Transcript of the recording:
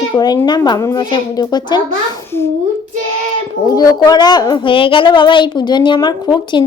করে নিলাম, বামুন মশাই পুজো করছেন। পুজো করা হয়ে গেল। বাবা, এই পুজো নিয়ে আমার খুব চিন্তা।